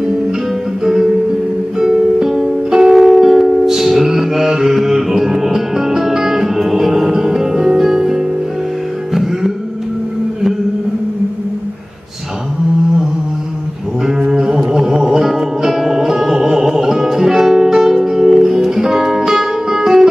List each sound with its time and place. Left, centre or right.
1.8 s music: centre
14.0 s music: centre